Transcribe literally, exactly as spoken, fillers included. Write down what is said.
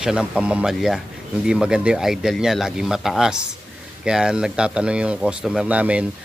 Siya ng pamamalya. Hindi maganda yung idle niya, laging mataas. Kaya nagtatanong yung customer namin.